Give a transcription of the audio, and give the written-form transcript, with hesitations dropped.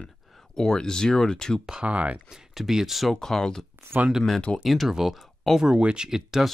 or 0 to 2 pi, to be its so-called fundamental interval over which it doesn't.